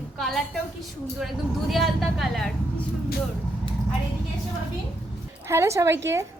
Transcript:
কালারটাও কি সুন্দর, একদম দুধে আলতা কালার, কি সুন্দর। আর এদিকে এসে ভাবি। হ্যালো সবাইকে।